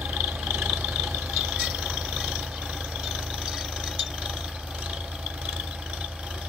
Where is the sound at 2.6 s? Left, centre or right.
Centre.